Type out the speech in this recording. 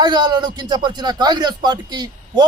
త్యాగాలను కించపరిచిన కాంగ్రెస్ పార్టీకి.